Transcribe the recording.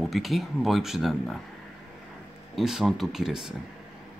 Łupiki, bo i przydenne. I są tu kirysy.